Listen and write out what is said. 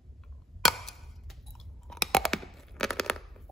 (no speech)